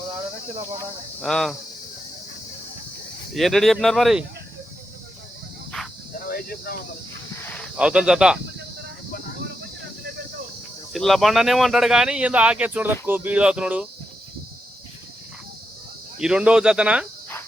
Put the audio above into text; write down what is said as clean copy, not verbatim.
ఏం రేటు చెప్పినారు మరి? అవతల జత చిల్ల బండనేమో అంటాడు కానీ ఏందో ఆకేస్తున్నాడు తక్కువ బీడు తాగుతున్నాడు. ఈ రెండో జతనా?